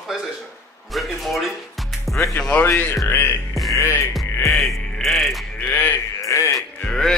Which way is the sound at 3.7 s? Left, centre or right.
Left.